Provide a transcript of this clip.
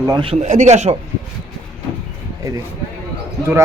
অনেক সুন্দর। এদিকে আসো, এই যে জোড়া।